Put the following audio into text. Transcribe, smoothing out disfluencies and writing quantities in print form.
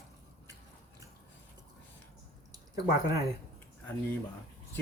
จักบาทกันได้เลย อันนี้บ่